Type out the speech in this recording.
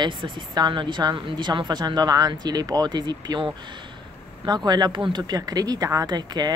Adesso si stanno, diciamo, facendo avanti le ipotesi più, ma quella appunto più accreditata è che